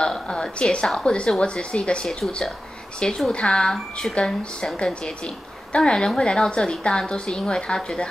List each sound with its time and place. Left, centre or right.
0.0 s a woman's voice: centre